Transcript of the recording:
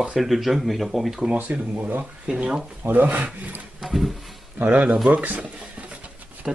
Celle de Jump, mais il a pas envie de commencer, donc voilà. Fainéant. Voilà. Voilà la box.